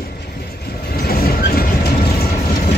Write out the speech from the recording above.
(no speech)